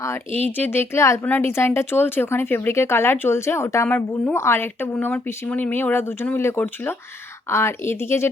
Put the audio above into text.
আর এই যে দেখলে আলপনা ডিজাইনটা চলছে, ওখানে ফেব্রিকের কালার চলছে, ওটা আমার বুনু আর একটা বুনু আমার পিসিমণির মেয়ে, ওরা দুজন মিলে করছিল। আর এদিকে যে।